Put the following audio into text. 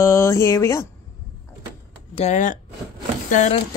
Here we go. Da-da-da.